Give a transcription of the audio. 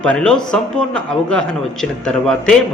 పనిలో సంపూర్ణ అవగాహన వచ్చిన తర్వాతే.